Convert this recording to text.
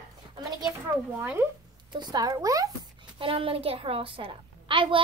I'm going to give her one to start with, and I'm going to get her all set up. I